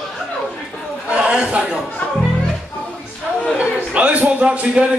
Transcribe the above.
Thank you. Well, this one's actually dedicated.